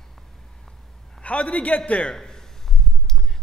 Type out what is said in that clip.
How did he get there?